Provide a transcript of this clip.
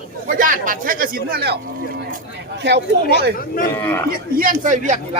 บ่ย่านบัตรใช้กระสินเมื่อแล้ว แขวคู่พ่อเอ้ย เฮียนใส่เวียกนี่ล่ะ